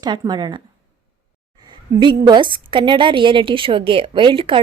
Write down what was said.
Start ಮಾಡೋಣ. Big boss Kannada reality ಶೋಗೆ wild card.